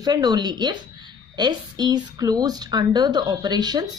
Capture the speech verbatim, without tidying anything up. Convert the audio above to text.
If and only if S is closed under the operations.